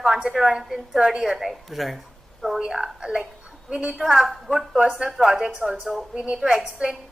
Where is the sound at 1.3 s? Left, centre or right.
Centre.